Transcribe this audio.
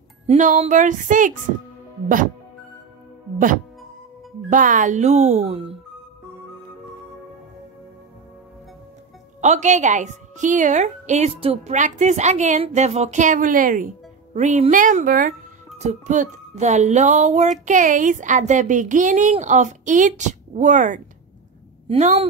Number 6, B, B, balloon. Okay, guys, here is to practice again the vocabulary. Remember to put the lowercase at the beginning of each word. Number